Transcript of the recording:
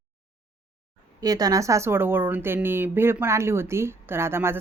येताना सासवडवरून त्यांनी भेळ पण आणली होती. तर आता माझं.